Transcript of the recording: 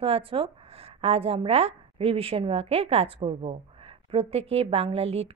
আছো। আজ আমরা রিভিশন ওয়ার্কের কাজ করব। প্রত্যেকে বাংলা লিড।